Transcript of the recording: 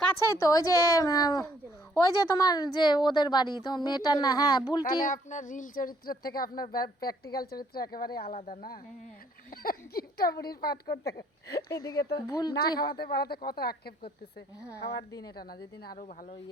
কাছেই তো, ওই যে তোমার যে ওদের বাড়ি তো মেয়েটার না, হ্যাঁ বুলটি। তাহলে আপনার রিল চরিত্র থেকে আপনার প্র্যাকটিক্যাল চরিত্র একেবারে আলাদা না? কিপটা বুড়ির পাঠ করতে এদিকে তো না খাওয়াতে পারাতে কত আক্ষেপ করতেছে। খাওয়ার দিন এটা না, যেদিন আরো ভালো।